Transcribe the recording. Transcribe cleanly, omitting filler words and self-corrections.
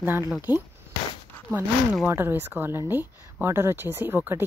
దాంట్లోకి మనం వాటర్ వేసుకోవాలండి. వాటర్ వచ్చేసి ఒకటి.